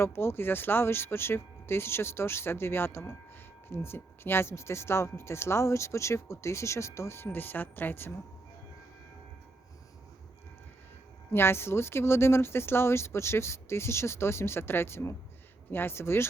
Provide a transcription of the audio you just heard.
Ярополк Ізяславович спочив у 1169-му. Князь Мстислав Мстиславович спочив у 1173-му. Князь Луцький Володимир Мстиславович спочив в 1173-му. Князь.